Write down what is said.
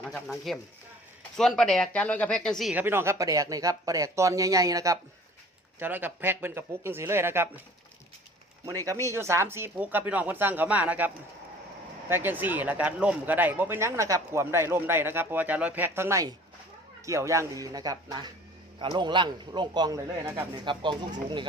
นะครับหนังเข้ม ส่วนปลาแดกจานร้อยกระแพ็กจังซี่ครับพี่น้องครับปลาแดกนี่ครับปลาแดกตอนใหญ่ๆนะครับ จานร้อยกับแพ็กเป็นกระปุกจังซี่เลยนะครับ มื้อนี้ก็มีอยู่3-4ปุกครับพี่น้องคนสั่งเข้ามานะครับ แพ็กจังซี่แล้วก็ล่มก็ได้บ่เป็นหยังนะครับขวมได้ล่มได้นะครับเพราะว่าจานร้อยแพ็กทั้งใน เกี่ยวอย่างดีนะครับนะ ก็ลงลังลงกองเลยนะครับนี่ครับกองสูงๆนี่